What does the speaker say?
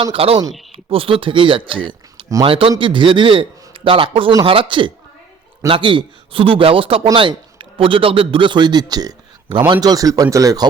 কারণ প্রশ্ন থেকেই যাচ্ছে। মাইথন কি ধীরে ধীরে তার আকর্ষণ হারাচ্ছে, নাকি শুধু ব্যবস্থাপনায় পর্যটকদের দূরে সরিয়ে দিচ্ছে? গ্রামাঞ্চল শিল্পাঞ্চলের খবর।